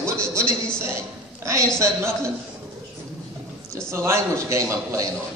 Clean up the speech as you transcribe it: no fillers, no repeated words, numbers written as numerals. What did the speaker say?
What did he say? I ain't said nothing. Just a language game I'm playing on.